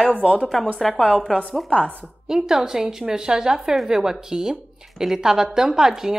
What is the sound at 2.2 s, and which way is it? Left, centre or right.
A woman's voice, centre.